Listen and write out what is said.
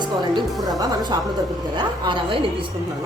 తీసుకోవాలండి. ఉప్పు రవ్వ మన షాప్లో దొరుకుతుంది కదా, ఆ రవ్వ నేను తీసుకుంటున్నాను.